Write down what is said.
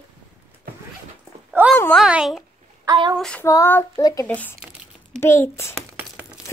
Oh my! I almost fall. Look at this bait.